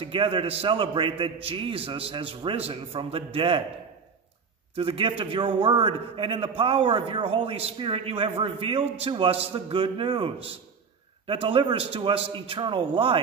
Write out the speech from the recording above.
Together to celebrate that Jesus has risen from the dead. Through the gift of your word and in the power of your Holy Spirit, you have revealed to us the good news that delivers to us eternal life.